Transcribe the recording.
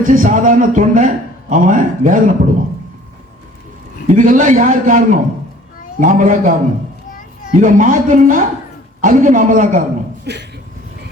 சாதாரண தொண்டை அவன் வேதனைப்படுவான். இதுக்கெல்லாம் யார் காரணம்? நாம தான் காரணம். இதை மாத்தணும்னா அதுக்கு நாம தான் காரணம்.